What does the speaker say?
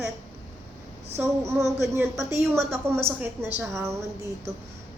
So, mga ganyan. Pati yung mata ko masakit na siya hanggang dito.